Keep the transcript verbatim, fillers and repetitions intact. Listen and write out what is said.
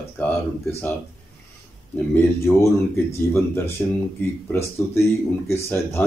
साक्षात्कार, उनके साथ मेलजोल, उनके जीवन दर्शन की प्रस्तुति, उनके सैद्धांतिक।